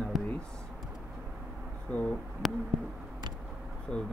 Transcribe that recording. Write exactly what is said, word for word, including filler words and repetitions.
Arrays. So you so.